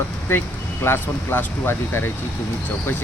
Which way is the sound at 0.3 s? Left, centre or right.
Left.